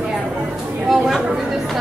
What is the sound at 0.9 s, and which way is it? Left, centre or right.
Chatter, centre.